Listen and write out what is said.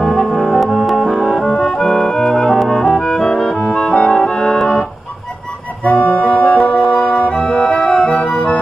(no speech)